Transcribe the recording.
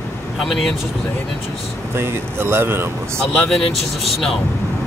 How many inches was it? 8 inches? I think 11 almost. 11 inches of snow.